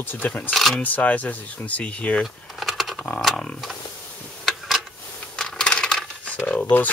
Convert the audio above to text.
To different screen sizes, as you can see here. So those